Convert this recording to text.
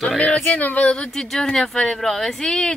A meno che non vado tutti i giorni a fare prove. Sì,